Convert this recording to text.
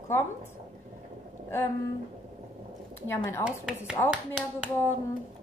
Kommt. Ja, mein Ausfluss ist auch mehr geworden.